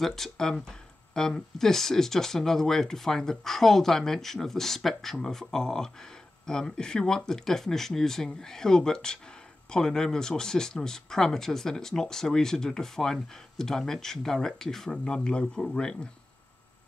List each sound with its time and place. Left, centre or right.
0.0 s speech: centre
14.9 s speech: left